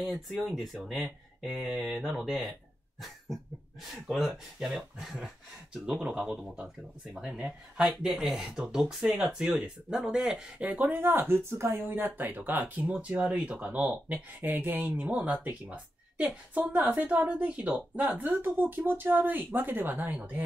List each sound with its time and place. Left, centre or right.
0.0 s speech: centre
7.2 s speech: right
7.8 s speech: centre
10.6 s speech: right
11.9 s speech: right